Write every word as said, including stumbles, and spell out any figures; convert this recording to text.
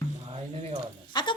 ఆయననే కావాలి. అక్క.